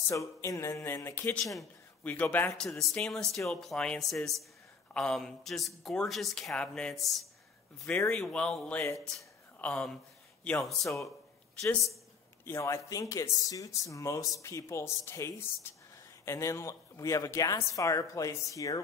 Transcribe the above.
So in the kitchen, we go back to the stainless steel appliances, just gorgeous cabinets, very well lit. You know, so just, you know, I think it suits most people's taste. And then we have a gas fireplace here.